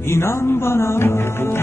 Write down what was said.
İnan bana.